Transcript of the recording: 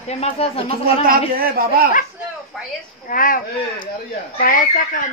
Masa masa. Baba. Payas chakha.